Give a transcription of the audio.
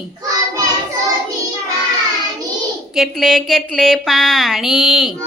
કેટલે કેટલે પાણી?